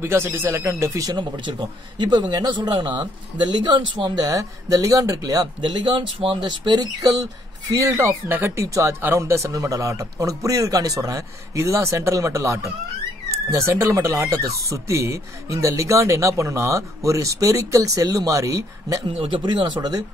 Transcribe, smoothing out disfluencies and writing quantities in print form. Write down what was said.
Because it is electron deficient நம்ம படிச்சிருக்கோம். இப்போ இவங்க என்ன சொல்றாங்கன்னா, இந்த ligands form the ligand இருக்கு இல்லையா, இந்த ligands form the spherical field of negative charge around the central metal atom. உனக்கு புரியுறதுக்காண்டி சொல்றேன், இதுதான் central metal atom. இந்த சென்ட்ரல் மெட்டல் ஆட்டத்தை சுத்தி இந்த லிகாண்ட் என்ன பண்ணுனா ஒரு ஸ்பெரிக்கல் செல்லு மாதிரி, ஓகே புரியுதா நான் சொல்றது?